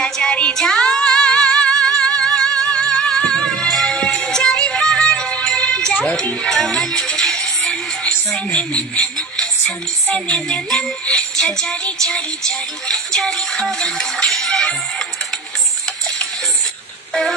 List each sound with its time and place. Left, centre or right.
0.0 s music: centre
10.0 s music: centre
10.3 s music: centre